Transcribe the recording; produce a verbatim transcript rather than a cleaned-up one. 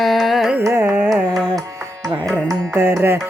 வரந்தர.